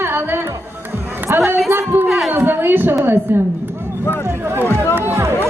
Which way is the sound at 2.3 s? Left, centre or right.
Right.